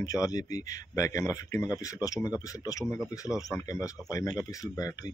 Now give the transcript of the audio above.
4 GB, back camera 50 megapixel plus 2 megapixel plus 2 megapixel और front camera इसका 5 megapixel. Battery.